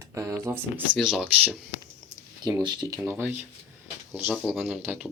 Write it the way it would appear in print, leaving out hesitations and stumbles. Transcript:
Зовсім свіжак ще. Втім, лише тільки новий, вже половина людей тут.